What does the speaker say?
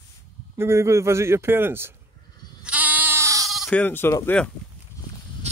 You're going to go and visit your parents. Parents are up there.